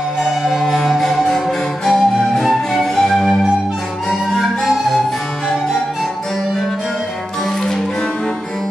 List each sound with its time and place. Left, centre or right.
0.2 s music: centre
4.6 s music: centre